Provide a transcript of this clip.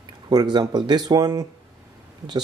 For example, this one, just